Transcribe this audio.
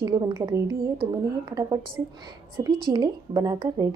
चीले बनकर रेडी है। तो मैंने ये फटाफट से सभी चीले बनाकर रेडी।